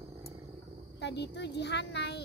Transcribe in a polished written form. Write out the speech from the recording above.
Tadi tuh Jihan naik.